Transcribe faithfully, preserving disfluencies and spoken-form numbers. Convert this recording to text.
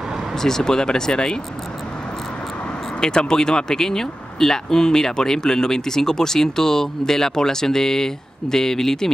No sé si se puede apreciar ahí. Está un poquito más pequeño. La, un, mira, por ejemplo, el noventa y cinco por ciento de la población de, de Biliti.